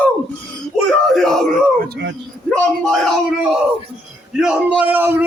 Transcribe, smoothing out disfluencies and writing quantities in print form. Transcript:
Uyan yavrum! Yanma yavrum! Yanma yavrum!